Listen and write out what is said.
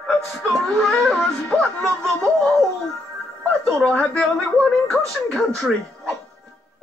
It's the rarest button of them all! I thought I had the only one in Cushion Country.